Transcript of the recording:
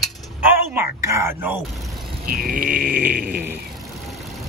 Oh my God, no. Yeah.